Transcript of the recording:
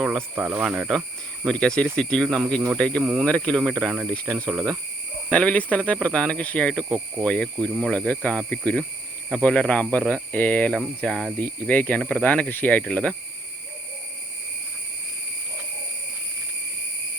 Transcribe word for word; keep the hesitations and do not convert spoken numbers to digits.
ഉള്ള സ്ഥലമാണ് കേട്ടോ. മുരിക്കാശ്ശേരി സിറ്റിയിൽ നമുക്ക് ഇങ്ങോട്ടേക്ക് മൂന്നര കിലോമീറ്ററാണ് ഡിസ്റ്റൻസ് ഉള്ളത്. നിലവിൽ ഈ സ്ഥലത്തെ പ്രധാന കൃഷിയായിട്ട് കൊക്കോയെ, കുരുമുളക്, കാപ്പിക്കുരു, അതുപോലെ റബ്ബർ, ഏലം, ജാതി ഇവയൊക്കെയാണ് പ്രധാന കൃഷിയായിട്ടുള്ളത്.